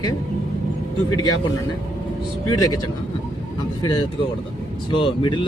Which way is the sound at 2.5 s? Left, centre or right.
Centre.